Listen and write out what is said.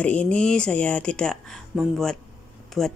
Hari ini saya tidak membuat buat.